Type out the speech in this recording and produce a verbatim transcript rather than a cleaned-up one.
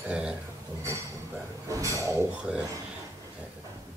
Eh, om, om, om mijn ogen.